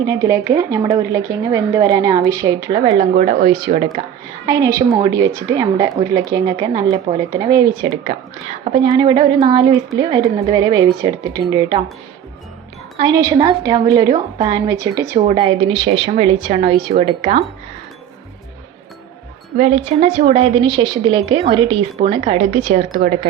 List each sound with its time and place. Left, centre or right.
0.0 s speech: centre
13.0 s a woman's voice: centre
19.5 s a woman's voice: right